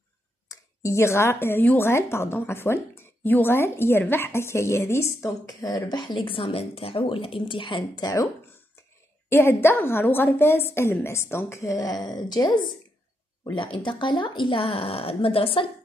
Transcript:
يغال، pardon، عفوا، يغال يربح أكاياديس، donc ربح l'examen تاعو ولا امتحان تاعو. إعدى غارو غرباز الماس، donc جاز ولا انتقل إلى المدرسة.